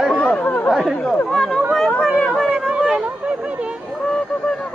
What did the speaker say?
来一个，来一个。快点，快点，快点，快点，快快快！